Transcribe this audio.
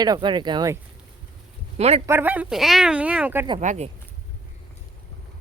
એડો કરે કે હોય મને પર ભાઈ એમ એમ કરતા ભાગે.